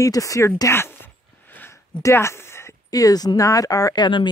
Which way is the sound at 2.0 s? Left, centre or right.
Left.